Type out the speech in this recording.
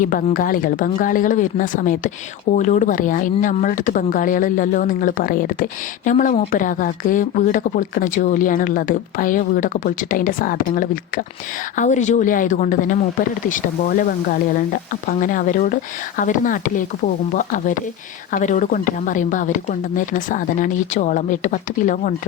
ഈ ബംഗാളികൾ വരുന്ന സമയത്ത് ഓലോട് പറയാം, ഇനി നമ്മളടുത്ത് ബംഗാളികളില്ലല്ലോ നിങ്ങൾ പറയരുത്. നമ്മളെ മൂപ്പരാകാക്ക് വീടൊക്കെ പൊളിക്കണ ജോലിയാണുള്ളത്. പഴയ വീടൊക്കെ പൊളിച്ചിട്ട് അതിന്റെ സാധനങ്ങൾ വിൽക്കുക, ആ ഒരു ജോലി ആയതുകൊണ്ട് തന്നെ മൂപ്പരടുത്ത് ഇഷ്ടംപോലെ ബംഗാളികളുണ്ട്. അപ്പം അങ്ങനെ അവർ നാട്ടിലേക്ക് പോകുമ്പോൾ അവരോട് കൊണ്ടുവരാൻ പറയുമ്പോൾ അവർ കൊണ്ടുവന്നിരുന്ന സാധനമാണ് ഈ ചോളം. 8-10 കിലോ കൊണ്ടുവരും.